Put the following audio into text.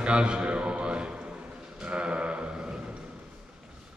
Kaže, ovaj,